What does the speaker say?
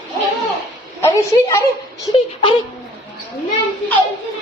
अरे श्री, अरे श्री, अरे.